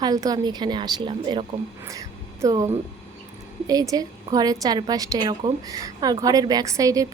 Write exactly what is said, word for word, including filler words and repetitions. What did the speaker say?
ফালতু আমি এখানে আসলাম এরকম। তো এই যে ঘরের চারপাশটা এরকম, আর ঘরের ব্যাক সাইডে।